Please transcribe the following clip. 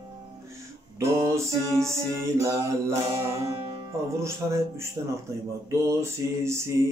Do, si, si, la, la. Bak vuruşlar hep üstten alttan bak. Do, si, si.